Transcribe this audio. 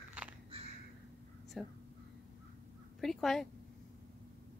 So, pretty quiet.